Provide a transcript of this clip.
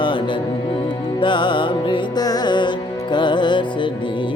ആനന്ദാമൃത കർഷണി.